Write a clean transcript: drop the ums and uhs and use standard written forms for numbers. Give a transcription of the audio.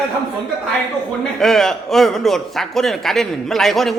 ทำสวนก็ตายตัวคนไหม เออ เอ้ย มันโดดสักคนเนี่ย กัดเด่น มันไล่คนนี่